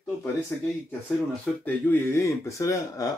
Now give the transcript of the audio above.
Parece que hay que hacer una suerte de lluvia de ideas y empezar a